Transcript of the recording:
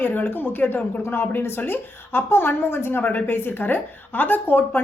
முக்கியத்துவம் கொடுக்கணும் அப்படின்னு சொல்லி அப்போ மன்மோகன் சிங் அவர்கள் பேசியிருக்காரு. அதை கோட் பண்ணி.